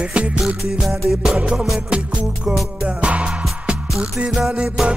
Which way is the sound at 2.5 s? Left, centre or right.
Centre.